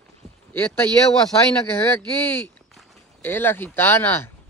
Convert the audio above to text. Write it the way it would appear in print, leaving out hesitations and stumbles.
Esta yegua zaina que se ve aquí es la gitana.